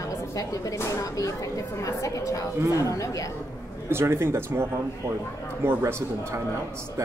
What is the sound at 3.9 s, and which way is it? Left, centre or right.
A man's voice, right.